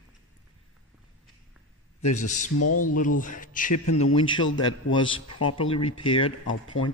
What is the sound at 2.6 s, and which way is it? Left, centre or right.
Speech, left.